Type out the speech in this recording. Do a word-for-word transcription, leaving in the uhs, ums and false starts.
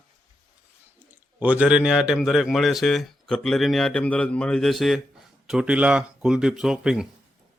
ઓઝરીની item દરેક મળે છે, કટલેરીની આઈટમ દરેક મળી જશે. ચોટીલા કુલદીપ શોપિંગ.